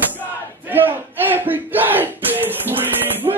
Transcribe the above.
Yo, every day. Bitch, we.